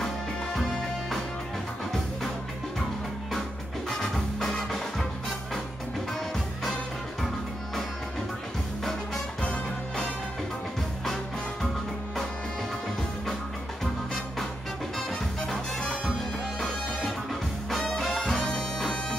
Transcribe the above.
(no speech)